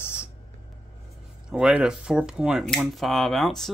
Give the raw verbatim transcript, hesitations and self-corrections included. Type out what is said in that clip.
A weight of four point one five ounces.